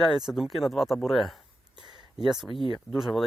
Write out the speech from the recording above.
Думки на два табори. Є свої дуже великі.